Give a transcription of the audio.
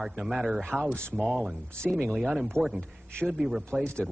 No matter how small and seemingly unimportant, should be replaced at